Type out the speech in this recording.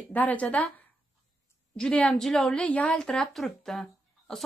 Darajada juda ham jilovli, yaltirab turibdi.